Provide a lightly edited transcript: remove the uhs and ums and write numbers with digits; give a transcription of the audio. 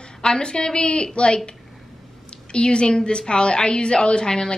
I'm just gonna be like using this palette. I use it all the time in like